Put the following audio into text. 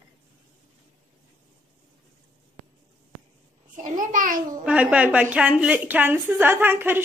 Şimdi ben Bak bak bak, kendisi zaten karışıyor.